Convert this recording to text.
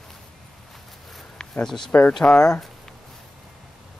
Has a spare tire.